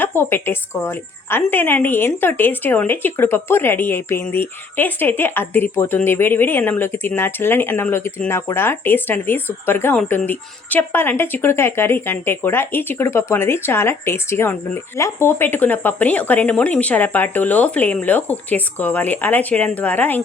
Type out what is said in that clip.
పోపు పెట్టేసుకోవాలి. అంతేనండి, ఎంతో టేస్టీగా ఉండే చిక్కుడు పప్పు రెడీ అయిపోయింది. టేస్ట్ అయితే అద్దిరిపోతుంది. వేడి వేడి అన్నంలోకి తిన్నా, చల్లని అన్నంలోకి తిన్నా కూడా టేస్ట్ అనేది సూపర్గా ఉంటుంది. చెప్పాలంటే చిక్కుడుకాయ కర్రీ కంటే కూడా ఈ చిక్కుడు పప్పు అనేది చాలా టేస్టీగా ఉంటుంది. ఇలా పోపు పెట్టుకున్న పప్పుని ఒక 2-3 నిమిషాల పాటు లో ఫ్లేమ్లో కుక్ చేసుకోవాలి. అలా చేయడం ద్వారా.